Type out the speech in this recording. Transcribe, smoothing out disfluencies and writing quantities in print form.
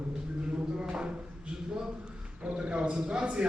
Відремонтували житло. От така от ситуація.